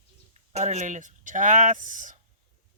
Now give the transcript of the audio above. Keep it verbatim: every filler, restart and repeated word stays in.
અરે લઈ લેશું છાસ.